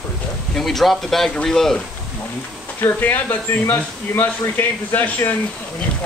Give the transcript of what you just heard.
Can we drop the bag to reload? Sure can, but you must retain possession.